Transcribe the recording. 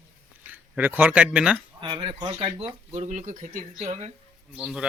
এটা খড় কাটবে না? হ্যাঁ, এবারে খড় কাটবো, গরুগুলোকে খেতে দিতে হবে। বন্ধুরা।